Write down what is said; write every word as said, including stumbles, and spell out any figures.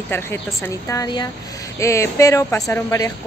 Tarjeta sanitaria, eh, pero pasaron varias cosas.